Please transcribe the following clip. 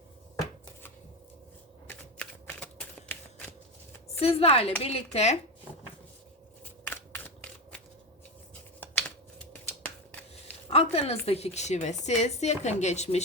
Sizlerle birlikte aklınızdaki kişi ve siz yakın geçmiş.